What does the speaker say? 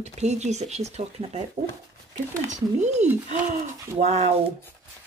Pages that she's talking about. Oh, goodness me. Wow.